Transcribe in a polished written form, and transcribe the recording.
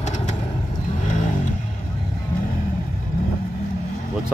Looks